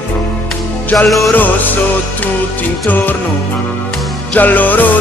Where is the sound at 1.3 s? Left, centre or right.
Left.